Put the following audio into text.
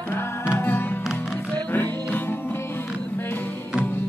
Cry. She said, bring me the mail.